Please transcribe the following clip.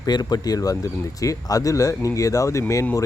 பேர் பட்டியல் வந்துருந்துச்சு. அதில் நீங்கள் ஏதாவது மேன்முறை.